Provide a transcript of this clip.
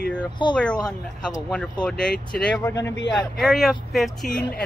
Hope everyone have a wonderful day. Today we're going to be at Area 15 and